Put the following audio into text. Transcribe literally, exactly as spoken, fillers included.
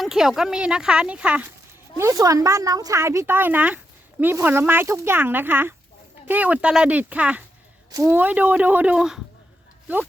เขียวก็มีนะคะนี่ค่ะ นี่สวนบ้านน้องชายพี่ต้อยนะ มีผลไม้ทุกอย่างนะคะ ที่อุตรดิตถ์ค่ะ โอ้ยดูดูดู ลูก